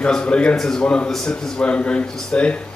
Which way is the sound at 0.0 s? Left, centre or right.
Centre.